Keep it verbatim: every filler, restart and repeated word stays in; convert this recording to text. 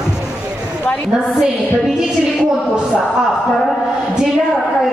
На сцене победители конкурса автора Диляра.